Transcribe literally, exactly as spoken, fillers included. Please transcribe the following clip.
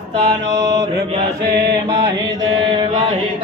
तनो भृव्यसेमहि देवहित।